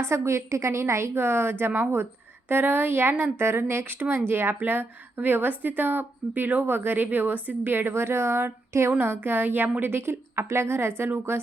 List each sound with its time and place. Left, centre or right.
0.0 s a woman's voice: right
9.0 s a woman's voice: right